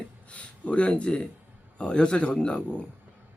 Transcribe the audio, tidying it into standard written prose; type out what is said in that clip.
우리가 이제 6살 때 거듭나고.